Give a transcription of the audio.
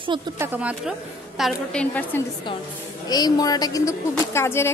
70 টাকা মাত্র, তারপর 10% ডিসকাউন্ট। এই মোড়াটা কিন্তু খুবই কাজের।